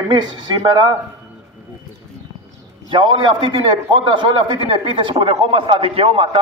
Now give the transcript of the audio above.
Εμείς σήμερα, κόντρα σε όλη αυτή την επίθεση που δεχόμαστε στα δικαιώματά